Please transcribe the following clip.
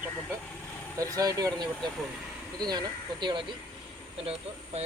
നഷ്ടപ്പെട്ട് തരിശായിട്ട് കിടന്ന ഇവിടുത്തെ ഭൂമി ഇത് ഞാൻ കൊത്തിയിളക്കി അതിന്റെ അകത്ത്.